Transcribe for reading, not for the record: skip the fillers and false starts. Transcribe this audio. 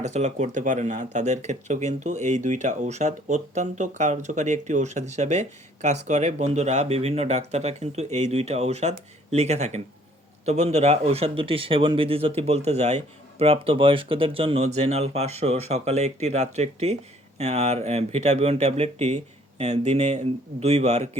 হাঁটাচলা করতে পারে না, তাদের ক্ষেত্রেও কিন্তু এই দুইটা ঔষধ অত্যন্ত কার্যকারী একটি ঔষধ হিসাবে কাজ করে। বন্ধুরা, বিভিন্ন ডাক্তাররা কিন্তু এই দুইটা ঔষধ লিখে থাকেন। তো বন্ধুরা, ঔষধ দুটি সেবন বিধি যদি বলতে যাই, প্রাপ্তবয়স্কদের জন্য জেনাল 500 সকালে একটি, রাত্রে একটি, আর ভিটাবিয়ন ট্যাবলেটটি দিনে দুইবার।